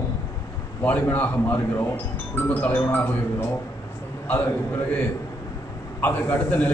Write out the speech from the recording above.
வாலிபனாக மாறுகிறோம், குடும்பத் தலைவனாக உயர்கிறோம். அதற்கு பிறகு அதற்கு அடுத்த நிலை.